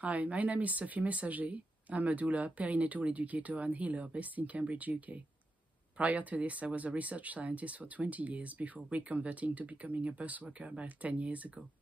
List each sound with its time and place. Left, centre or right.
0.0 s speech: right